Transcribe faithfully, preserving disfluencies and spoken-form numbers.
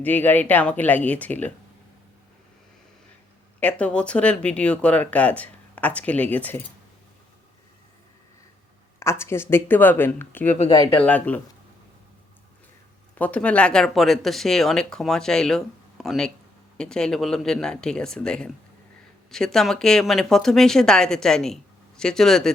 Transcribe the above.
যে গাড়িটা আমাকে লাগিয়েছিল। এত বছরের ভিডিও করার কাজ আজকে লেগেছে। আজকে দেখতে পাবেন কিভাবে গাড়িটা লাগলো। প্রথমে লাগার পরে তো সে অনেক ক্ষমা চাইলো, অনেক চাইলো, বললাম যে না ঠিক আছে। দেখেন সে তো আমাকে মানে প্রথমে এসে দাঁড়াতে চায়নি, সে চলে যেতে।